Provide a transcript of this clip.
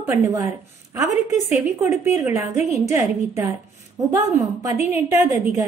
பண்ணுவார், அவருக்கு செவி கொடுப்பீர்களாக என்று அறிவித்தார். உபாகமம் 18வது அதிகாரம்.